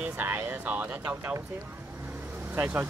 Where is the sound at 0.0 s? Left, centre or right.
Right.